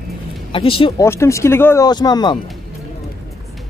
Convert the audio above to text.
Aka, shu ochdim shekilli yo ochmanmanmi?